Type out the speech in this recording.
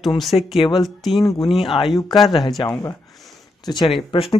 तुमसे केवल 3 गुनी आयु का रह जाऊंगा। तो चलिए प्रश्न।